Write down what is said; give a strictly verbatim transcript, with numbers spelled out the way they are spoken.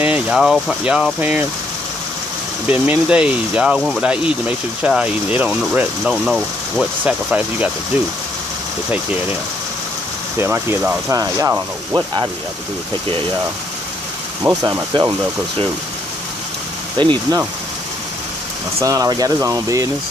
Y'all, y'all parents, it's been many days y'all went without eating to make sure the child eating. They don't, don't know what sacrifice you got to do to take care of them. I tell my kids all the time, y'all don't know what I be have to do to take care of y'all. Most time I tell them though, 'cause shoot, they need to know. My son already got his own business.